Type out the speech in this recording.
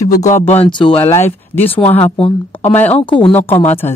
People got burned to alive. This one happened. Or my uncle will not come out and